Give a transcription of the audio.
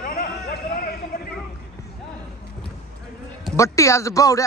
Batti has the ball.